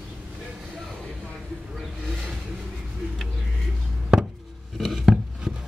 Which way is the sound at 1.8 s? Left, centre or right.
Centre.